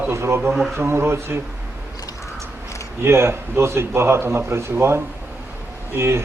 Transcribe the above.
Зробимо в цьому році. Є досить багато напрацювань. І